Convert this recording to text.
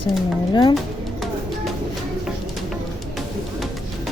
Синуля.